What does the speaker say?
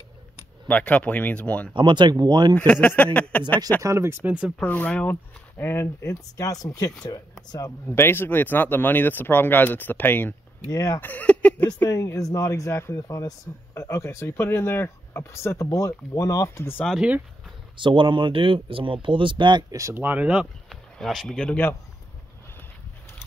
By a couple, he means one. I'm going to take one because this thing is actually kind of expensive per round, and it's got some kick to it. So basically, it's not the money that's the problem, guys. It's the pain. Yeah. This thing is not exactly the funnest. Okay, so you put it in there. I set the bullet one off to the side here. So what I'm going to do is I'm going to pull this back. It should line it up, and I should be good to go.